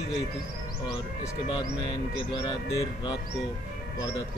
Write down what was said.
गई थी और इसके बाद में इनके द्वारा देर रात को वारदात को।